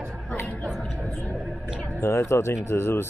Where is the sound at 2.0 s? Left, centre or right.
Left.